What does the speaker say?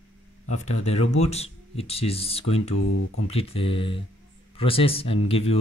After the reboot, it is going to complete the process and give you